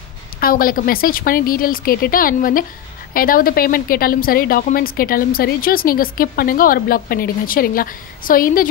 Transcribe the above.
அவங்களுக்கு மெசேஜ் பண்ணி டீட்டெயில்ஸ் கேட்டுட்டு அண்ட் வந்து ஏதாவது பேமெண்ட் கேட்டாலும் சரி, டாக்குமெண்ட்ஸ் கேட்டாலும் சரி, ஜஸ்ட் நீங்கள் ஸ்கிப் பண்ணுங்கள், ஒரு பிளாக் பண்ணிவிடுங்க, சரிங்களா? ஸோ இந்த